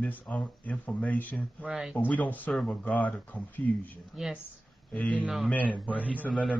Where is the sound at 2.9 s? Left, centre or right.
Centre.